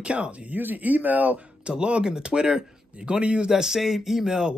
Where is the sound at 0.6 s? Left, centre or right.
Right.